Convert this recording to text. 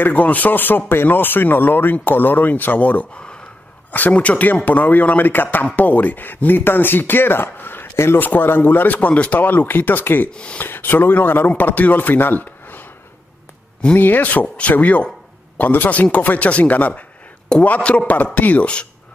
Vergonzoso, penoso, inoloro, incoloro, insaboro. Hace mucho tiempo no había una América tan pobre, ni tan siquiera en los cuadrangulares cuando estaba Luquitas, que solo vino a ganar un partido al final. Ni eso se vio cuando esas 5 fechas sin ganar. 4 partidos.